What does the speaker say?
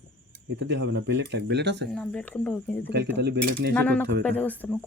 এটা দিয়ে হবে না, বেলেট লাগ, বেলেট আছে? না, ব্লেড কোন পাবো কিন্তু। কালকে তাহলে বেলেট নিয়ে এসে করতে হবে। না না না, খুব ব্যথা করছে।